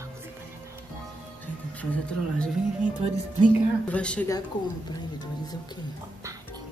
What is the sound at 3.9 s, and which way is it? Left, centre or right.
Speech, centre.